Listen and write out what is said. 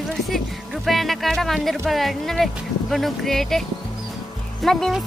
దివసి రూపాయి అన్న కాడ 100 రూపాయలు అడిగినవే. అబ్బా, నువ్వు గ్రేటే. మా దివసి.